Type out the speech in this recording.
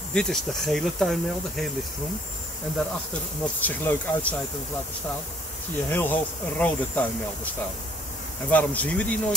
Dit is de gele tuinmelde, heel lichtgroen. En daarachter, omdat het zich leuk uitzaait en het laten staan, zie je heel hoog een rode tuinmelde staan. En waarom zien we die nooit?